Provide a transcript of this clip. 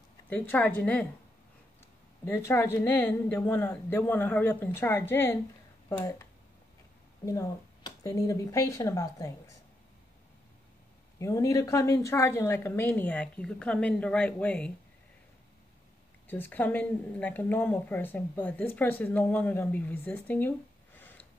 They charging in. They're charging in. They wanna hurry up and charge in, but you know, they need to be patient about things. You don't need to come in charging like a maniac. You could come in the right way. Just come in like a normal person, but this person is no longer going to be resisting you.